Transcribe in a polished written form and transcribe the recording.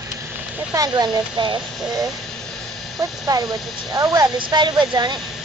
I find one real fast. What's the spider web picture? Oh, well, the spider web's on it.